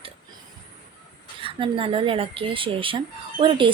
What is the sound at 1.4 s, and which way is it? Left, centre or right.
A woman's voice, right.